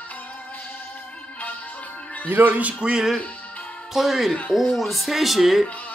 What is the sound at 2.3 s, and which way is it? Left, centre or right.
Speech, right.